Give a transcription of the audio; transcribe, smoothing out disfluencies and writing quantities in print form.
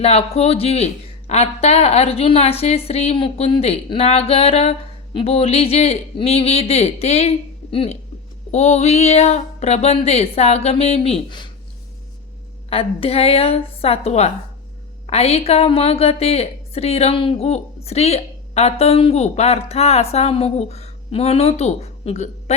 लाखो जीवे. आता अर्जुनासे श्री मुकुंदे नागर बोलिजे निविदे ते ओविया प्रबंधे सागमे मी. अध्याय सातवा. ऐका मग ते श्री आतंगु पार्था असा म्हणतो.